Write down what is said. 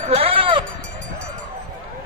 लगा।